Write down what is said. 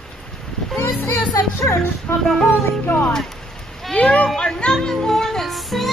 This is a church of the Holy God. You are nothing more than sin.